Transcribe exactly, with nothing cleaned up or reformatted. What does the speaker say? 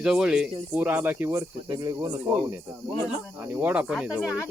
जवळ आहे, पूर आला की वरचे सगळे गोणच वाहून येतात आणि ओढा पण आहे जवळ.